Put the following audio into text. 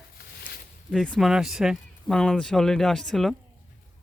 ভিক্সমান আসছে, বাংলাদেশে অলরেডি আসছিল।